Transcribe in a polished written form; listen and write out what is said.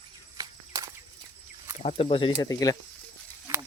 பார்த்துப்பா செடி சத்தைக்கல.